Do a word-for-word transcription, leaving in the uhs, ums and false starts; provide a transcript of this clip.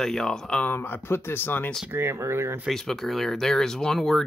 Y'all, um, I put this on Instagram earlier and Facebook earlier. There is one word.